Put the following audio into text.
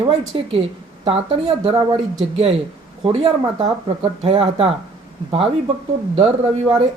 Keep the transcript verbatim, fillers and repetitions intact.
કહેવાય છે કે તાતણિયા ધરાવાળી જગ્યાએ ખોડિયાર માતા પ્રકટ થયા હતા. ભાવિ ભક્તો દર રવિવારે.